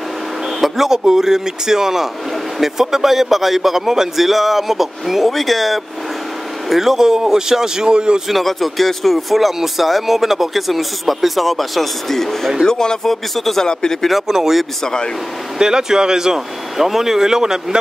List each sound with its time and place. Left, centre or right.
0.6 s speech: centre
6.7 s speech: centre; by 8.2 s right
8.3 s speech: centre
12.6 s speech: left
13.0 s speech: centre
14.2 s speech: centre
14.8 s speech: left
15.6 s speech: right
16.7 s speech: centre